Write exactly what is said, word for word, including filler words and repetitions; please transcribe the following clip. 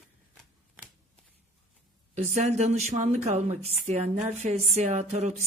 Özel danışmanlık almak isteyenler F S A Tarot.